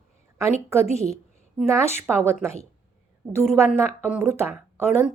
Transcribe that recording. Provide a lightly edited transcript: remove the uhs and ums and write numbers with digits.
आणि कधीही नाश पावत नाही. दुर्वांना अमृता अनंत.